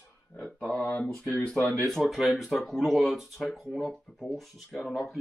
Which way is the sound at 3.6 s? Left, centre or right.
Centre.